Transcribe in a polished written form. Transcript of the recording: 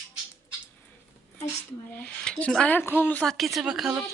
Açtım araya. Şimdi Arel kolunu uzat getir bakalım.